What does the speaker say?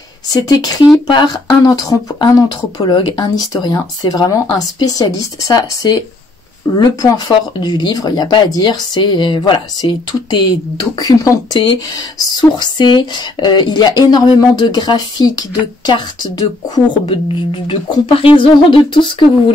C'est écrit par un anthropologue, un historien, c'est vraiment un spécialiste, ça c'est le point fort du livre, il n'y a pas à dire, c'est voilà, c'est tout est documenté, sourcé, il y a énormément de graphiques, de cartes, de courbes, de comparaisons, de tout ce que vous voulez.